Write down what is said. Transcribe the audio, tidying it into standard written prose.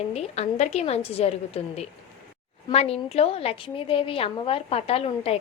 అందరికీ మంచి జరుగుతుంది. మన ఇంట్లో లక్ష్మీదేవి అమ్మవారి పటాలు ఉంటాయి.